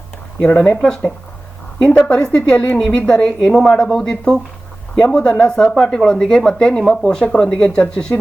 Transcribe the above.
ಎರಡನೇ ಪ್ರಶ್ನೆ, ಇಂಥ ಪರಿಸ್ಥಿತಿಯಲ್ಲಿ ನೀವಿದ್ದರೆ ಏನು ಮಾಡಬಹುದಿತ್ತು ಎಂಬುದನ್ನು ಸಹಪಾಠಿಗಳೊಂದಿಗೆ ಮತ್ತು ನಿಮ್ಮ ಪೋಷಕರೊಂದಿಗೆ ಚರ್ಚಿಸಿ.